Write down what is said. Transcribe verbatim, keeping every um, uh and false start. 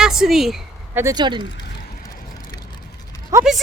వస్తుంది. అదో చూడండి. ఆఫీస్.